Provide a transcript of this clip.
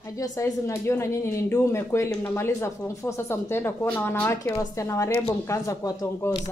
Najua saizi mnajiona nyinyi ni ndume kweli, mnamaliza form 4 sasa mtaenda kuona wanawake wasichana warembo mkaanza kuwatongoza.